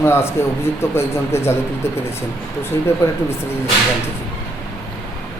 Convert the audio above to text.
আজকে অভিযুক্ত কয়েকজনকে জালে তুলতে পেরেছেন, তো সেই ব্যাপারে একটু বিস্তারিত জানতে চাই।